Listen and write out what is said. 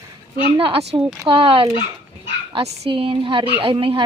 Yan na, asukal. Asin, hari, ay may.